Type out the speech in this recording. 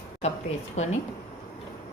Cup వేసుకొని.